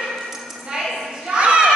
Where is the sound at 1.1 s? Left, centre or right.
Centre.